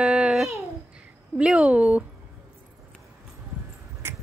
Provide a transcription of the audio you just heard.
Blue.